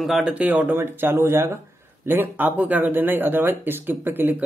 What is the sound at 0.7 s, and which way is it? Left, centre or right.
Speech, right.